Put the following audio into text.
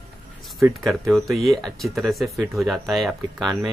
Fit करते हो तो ये अच्छी तरह से फिट हो जाता है आपके कान में।